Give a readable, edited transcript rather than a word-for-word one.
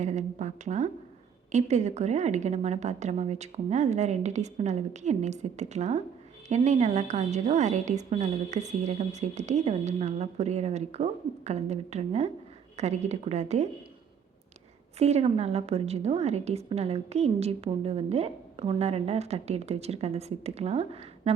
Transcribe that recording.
செய்கிறதுன்னு பார்க்கலாம். இப்போ இதுக்கு ஒரு அடிகனமான பாத்திரமாக வச்சுக்கோங்க. அதில் 2 டீஸ்பூன் அளவுக்கு எண்ணெய் சேர்த்துக்கலாம். எண்ணெய் நல்லா காஞ்சதும் அரை டீஸ்பூன் அளவுக்கு சீரகம் சேர்த்துட்டு இதை வந்து நல்லா பொரியற வரைக்கும் கலந்து விட்டுருங்க. கருகிடக்கூடாது. சீரகம் நல்லா பொரிஞ்சதும் அரை டீஸ்பூன் அளவுக்கு இஞ்சி பூண்டு வந்து 1 2 தட்டி எடுத்து வச்சுருக்கேன், அதை சேர்த்துக்கலாம்.